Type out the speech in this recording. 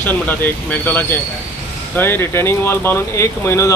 म्हणटा ते एक मॅकडॉलाचें, थंय रिटेनिंग वॉल बांदून एक म्हयनो.